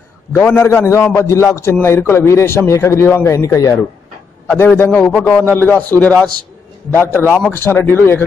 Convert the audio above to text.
గవర్నర్గా నిజామాబాద్ జిల్లాకు చెందిన ఇరుకుల వీరేశం ఏకగ్రీవంగా ఎన్నికయ్యారు. అదేవిధంగా ఉప గవర్నర్లుగా సూర్యరాజ్, డాక్టర్ రామకృష్ణారెడ్డిలు.